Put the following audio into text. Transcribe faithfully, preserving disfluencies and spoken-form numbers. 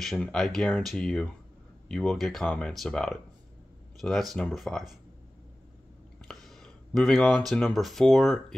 I guarantee you, you will get comments about it. So that's number five. Moving on to number four.